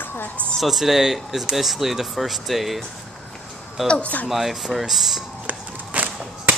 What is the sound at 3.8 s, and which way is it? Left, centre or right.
Speech, left.